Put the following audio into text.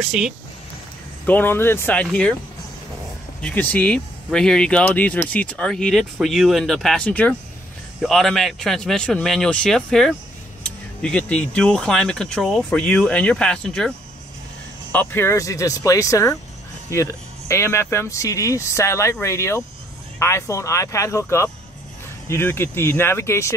Seat going on the inside here. You can see right here you go. These seats are heated for you and the passenger. Your automatic transmission, manual shift here. You get the dual climate control for you and your passenger. Up here is the display center. You get AM, FM, CD, satellite radio, iPhone, iPad hookup. You do get the navigation.